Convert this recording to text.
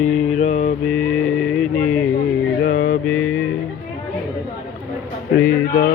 নীরবে নীরবে হৃদয়।